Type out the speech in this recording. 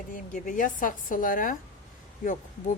Dediğim gibi ya saksılara yok bu.